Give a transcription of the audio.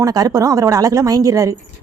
போன கருப்பரும் அவரோட அழகுல மயங்கிடுறாரு.